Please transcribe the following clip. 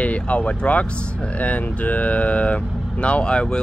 Our trucks, and now I will.